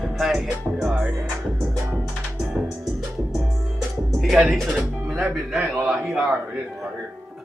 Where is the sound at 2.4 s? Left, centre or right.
Centre.